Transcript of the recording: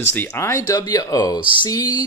Is the IWO C.